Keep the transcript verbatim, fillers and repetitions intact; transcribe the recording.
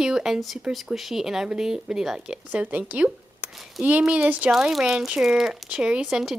Cute and super squishy, and I really, really like it. So thank you. You gave me this Jolly Rancher cherry scented.